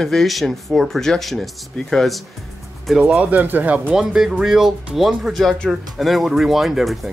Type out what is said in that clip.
Innovation for projectionists because it allowed them to have one big reel, one projector, and then it would rewind everything.